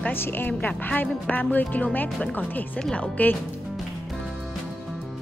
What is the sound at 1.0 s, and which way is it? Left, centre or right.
A woman's voice, left.